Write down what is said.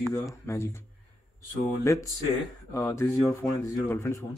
The magic. So let's say this is your phone and this is your girlfriend's phone.